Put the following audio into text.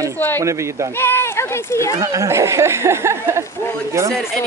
Whenever you're done. Yay! Okay, see ya. Well, like you said, any.